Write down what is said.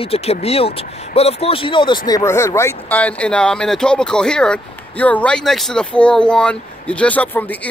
To commute. But of course, you know this neighborhood, right? And in Etobicoke here, you're right next to the 401. You're just up from the